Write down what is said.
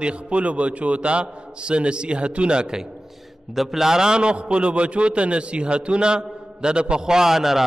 خپلو بچو ته څه نصیحتونه کوي. د پلارانو خپلو بچو ته نصیحتونه د پخوا نه.